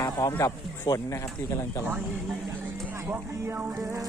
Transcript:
พร้อมกับฝนนะครับที่กำลังจะลงมา